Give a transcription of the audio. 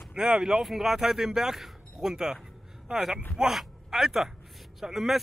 Naja, wir laufen gerade halt den Berg runter. Ah, boah, Alter, ich hab eine Messe.